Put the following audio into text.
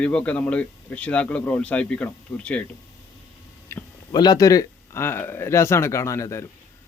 കഴിവൊക്കെ നമ്മൾ രക്ഷിതാക്കൾ പ്രോത്സാഹിപ്പിക്കണം തീർച്ചയായിട്ടും. വല്ലാത്തൊരു രസമാണ് കാണാൻ ഏതായാലും.